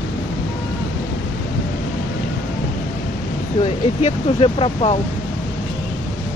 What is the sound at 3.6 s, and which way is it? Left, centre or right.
Speech, left.